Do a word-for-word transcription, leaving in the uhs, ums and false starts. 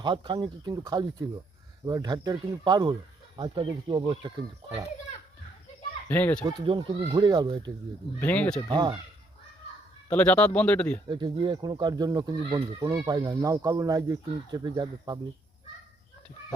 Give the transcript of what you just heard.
হাত খানিক কিন্তু খালি ছিল, এবার ঢাকটার কিন্তু পার হলো। আজকাল দেখছি অবস্থা কিন্তু খারাপ। ভেঙে গেছে। কতজন কিন্তু ঘুরে গেল এটা দিয়ে দিয়ে। ভেঙে গেছে, ভেঙে। হ্যাঁ। তাহলে যাতায়াত বন্ধ এটা দিয়ে? এটা দিয়ে এখনকার জন্য কিন্তু বন্ধ, কোনো উপায় নাই, নৌকাও নাই যে কিন্তু চেপে যাবে পাবলিক। ঠিক।